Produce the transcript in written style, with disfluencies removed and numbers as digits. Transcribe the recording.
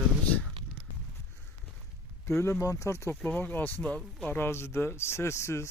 Böyle mantar toplamak aslında arazide sessiz.